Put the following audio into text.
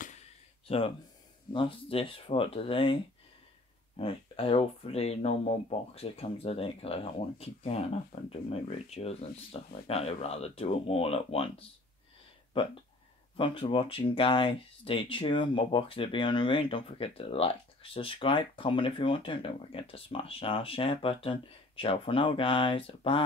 So that's this for today. I hopefully no more boxes comes today, because I don't want to keep getting up and do my rituals and stuff like that. I'd rather do them all at once. But thanks for watching, guys. Stay tuned. More boxes will be on the way. Don't forget to like, subscribe, comment if you want to. And don't forget to smash our share button. Ciao for now, guys. Bye.